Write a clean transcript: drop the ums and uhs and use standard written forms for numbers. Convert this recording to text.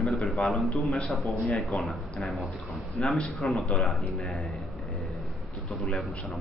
Με το περιβάλλον του μέσα από μια εικόνα, ένα emoticon. 1,5 χρόνο τώρα το δουλεύουμε σαν.